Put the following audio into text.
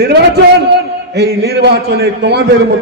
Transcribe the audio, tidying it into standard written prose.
নির্বাচন, এই নির্বাচনে তোমাদের।